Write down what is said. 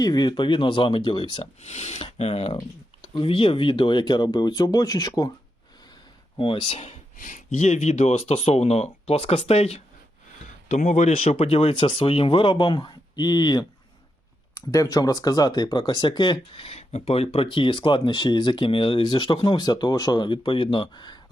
Відповідно, з вами ділився. Є відео, як я робив цю бочечку. Ось. Є відео стосовно плоскостей, тому вирішив поділитися своїм виробом і де в чому розказати про косяки, про ті складнощі, з якими я зіштовхнувся, тому що, відповідно,